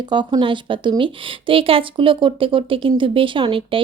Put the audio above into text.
কখন আসবা তুমি। তো এই কাজগুলো করতে করতে কিন্তু বেশ অনেকটাই।